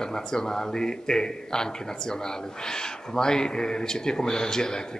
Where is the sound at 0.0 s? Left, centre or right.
Left.